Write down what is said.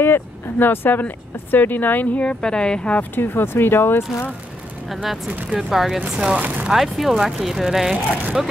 No, $7.39 here, but I have two for $3 now, and that's a good bargain. So I feel lucky today. Okay.